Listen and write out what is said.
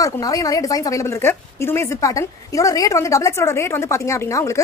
இருக்கும். நிறைய நிறைய டிசைன்ஸ் அவைலபிள் இருக்கு. இதுவுமே ஜிப் பேட்டர்ன். இதோட ரேட் வந்து டபுள் எக்ஸலோட ரேட் வந்து பாத்தீங்க அப்படின்னா உங்களுக்கு.